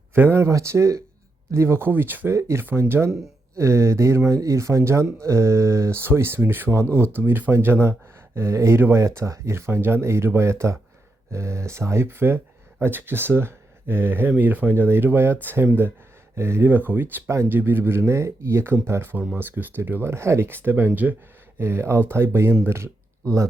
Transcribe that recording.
Fenerbahçe Livakovic ve İrfan Can Değirmen, İrfan Can soy ismini şu an unuttum. İrfan Can'a Eğribayat'a, İrfan Can Eğribayat'a sahip ve açıkçası hem İrfan Can Eğribayat hem de Livakovic bence birbirine yakın performans gösteriyorlar. Her ikisi de bence Altay Bayındır'la